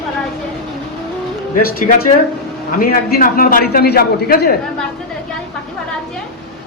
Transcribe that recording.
ভালো আছে। বেশ, ঠিক আছে, আমি একদিন আপনার বাড়িতে আমি যাব, ঠিক আছে? আমার বাচ্চাদের কি আছে, পাখি ভালো আছে।